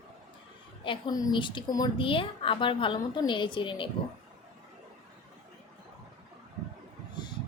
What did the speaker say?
এখন মিষ্টি কুমড় দিয়ে আবার ভালো মতো নেড়ে চেড়ে নেব।